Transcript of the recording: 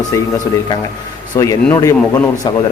செய்யுங்க சொல்லியிருக்காங்க. ஸோ என்னுடைய முகநூல் சகோதரர்.